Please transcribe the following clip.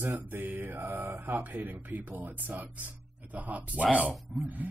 The hop-hating people, it sucks. The hops. Wow.